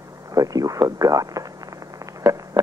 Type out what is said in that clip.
But you forgot.